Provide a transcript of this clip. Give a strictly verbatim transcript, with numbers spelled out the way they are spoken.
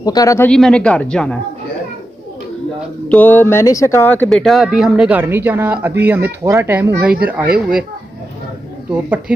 वो कह रहा था जी मैंने घर जाना है। तो मैंने इसे कहा कि बेटा अभी हमने घर नहीं जाना, अभी हमें थोड़ा टाइम हुआ है इधर आए हुए, तो पट्ठे।